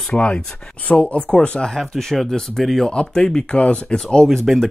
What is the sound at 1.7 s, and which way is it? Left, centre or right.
Speech, centre.